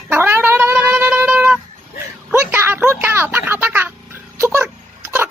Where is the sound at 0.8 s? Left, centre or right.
Right.